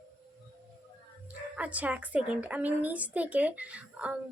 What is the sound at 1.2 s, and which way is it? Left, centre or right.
A woman's voice, centre.